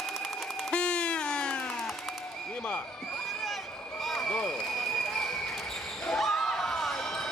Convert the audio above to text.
Мимо. Здорово.